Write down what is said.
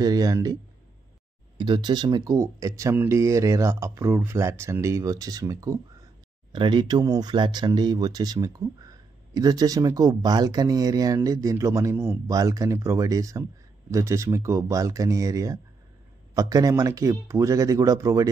Area అండి. ఇది వచ్చేసి మీకు HMDA RERA approved flats అండి. ఇవి వచ్చేసి మీకు ready to move flats అండి. ఇవి వచ్చేసి మీకు ఇది వచ్చేసి మీకు బాల్కనీ ఏరియా అండి. దీంట్లో మనము బాల్కనీ ప్రొవైడ్ చేసాం. ఇది వచ్చేసి మీకు బాల్కనీ ఏరియా. పక్కనే మనకి పూజ గది కూడా ప్రొవైడ్.